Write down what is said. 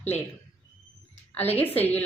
లేదు. అలాగే.